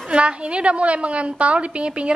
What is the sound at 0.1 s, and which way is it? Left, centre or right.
A woman's voice, right.